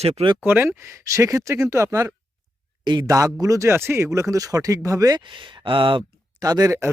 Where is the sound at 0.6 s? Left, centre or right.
Right.